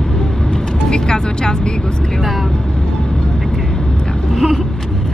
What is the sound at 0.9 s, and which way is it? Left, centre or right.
Vehicle, left.